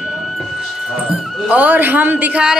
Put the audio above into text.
और हम दिखा।